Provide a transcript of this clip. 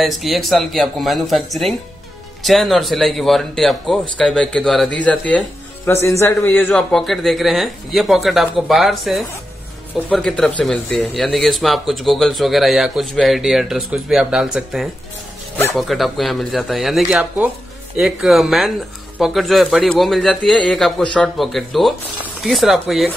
इसकी 1 साल की आपको मैन्युफैक्चरिंग, चैन और सिलाई की वारंटी आपको स्काईबैग के द्वारा दी जाती है। प्लस इनसाइड में ये जो आप पॉकेट देख रहे हैं, ये पॉकेट आपको बाहर से ऊपर की तरफ से मिलती है, यानी कि इसमें आप कुछ गूगल्स वगैरह या कुछ भी आईडी एड्रेस कुछ भी आप डाल सकते हैं। ये पॉकेट आपको यहाँ मिल जाता है, यानी कि आपको एक मैन पॉकेट जो है बड़ी वो मिल जाती है, एक आपको शॉर्ट पॉकेट, दो, तीसरा आपको ये।